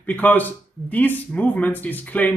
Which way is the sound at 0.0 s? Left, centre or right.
Left.